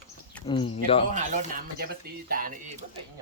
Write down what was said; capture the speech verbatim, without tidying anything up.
อืมเดี๋ยว โทรหารถน้ำมันจะไปตีตานี่อีกบ่เป็น